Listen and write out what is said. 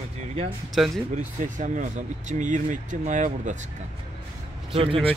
Yurgan. Nechanchi yil? 180 million so'm. 2022 noyabrda chiqqan. 2022.